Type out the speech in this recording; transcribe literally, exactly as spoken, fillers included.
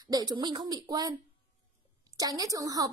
Để chúng mình không bị quên. Tránh cái trường hợp.